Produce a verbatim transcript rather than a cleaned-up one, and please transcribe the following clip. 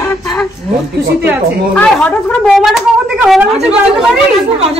খুশিতে আছে। আর হঠাৎ করে বৌমাটা কখন থেকে হলো জানতে পারি?